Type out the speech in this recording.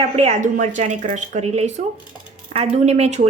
આપણે આદુ મરચાંને ક્રશ કરી લઈશું. આદુને મેં છોલી.